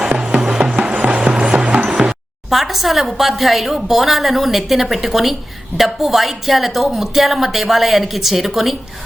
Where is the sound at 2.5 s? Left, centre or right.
Centre.